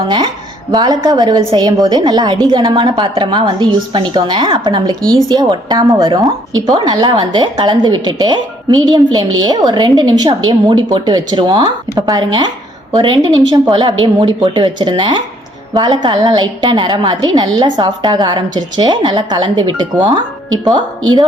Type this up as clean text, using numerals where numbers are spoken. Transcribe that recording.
வாழைக்காய் வறுவல் செய்யும் போது நல்லா அடிகனமான பாத்திரமா வந்து யூஸ் பண்ணிக்கோங்க. அப்போ நம்மளுக்கு ஈஸியாக ஒட்டாமல் வரும். இப்போ நல்லா வந்து கலந்து விட்டுட்டு மீடியம் ஃப்ளேம்லேயே ஒரு 2 நிமிஷம் அப்படியே மூடி போட்டு வச்சிருவோம். இப்போ பாருங்க, ஒரு 2 நிமிஷம் போல் அப்படியே மூடி போட்டு வச்சிருந்தேன். வாழைக்காயெல்லாம் லைட்டாக நிற மாதிரி நல்லா சாஃப்டாக ஆரம்பிச்சிருச்சு. நல்லா கலந்து விட்டுக்குவோம். இப்போ இதோட